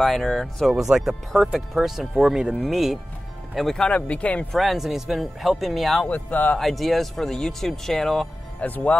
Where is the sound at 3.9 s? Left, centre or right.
Left.